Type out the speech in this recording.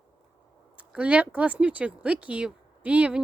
Класнючих биків, півнів.